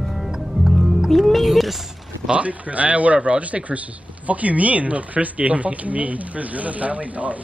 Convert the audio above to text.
We made it. Huh? Whatever. I'll just take Chris's. Fuck you mean? No, Chris gave me. Chris, you're the family dog.